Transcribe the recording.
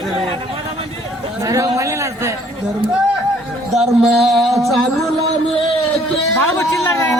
धर्म चालूला. बाबू चिल्लर.